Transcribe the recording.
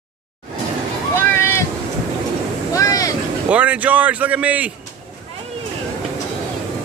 Warren! Warren! Warren and George, look at me!